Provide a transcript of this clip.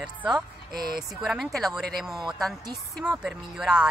E sicuramente lavoreremo tantissimo per migliorare.